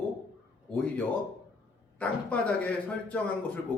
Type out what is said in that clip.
오히려 땅바닥에 설정한 것을 보고.